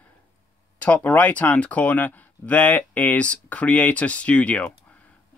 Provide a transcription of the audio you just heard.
Top right hand corner, there is Creator Studio.